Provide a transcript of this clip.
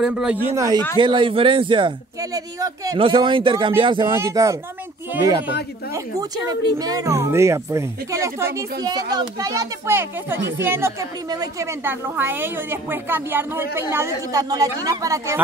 Ejemplo, la Gina, ¿y qué es la diferencia? Que le digo que no se van a intercambiar, se van a quitar. No me entiende. Diga, pues. Escúcheme primero. Diga, pues. Que le estoy diciendo, cállate pues, que estoy diciendo que primero hay que vendarlos a ellos y después cambiarnos el peinado y quitarnos las ginas para que ellos.